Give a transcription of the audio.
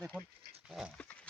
দেখুন, হ্যাঁ।